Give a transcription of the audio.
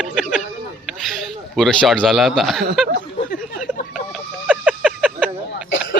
पुरं शॉर्ट झाला आता.